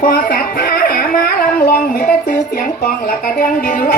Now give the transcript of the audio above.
พอสัตว์หามาลำลองมีแต่ซื้อเสียงกองและกระเดืองดิน